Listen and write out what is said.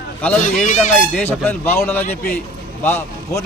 కళలు ఏ విధంగా ఈ దేశ ప్రజలు బాగుండాలని చెప్పి.